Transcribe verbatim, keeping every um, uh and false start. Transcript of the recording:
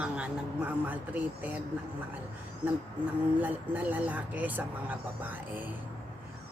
Mga nagmamaltreated ng mga ng, ng, na lalaki sa mga babae.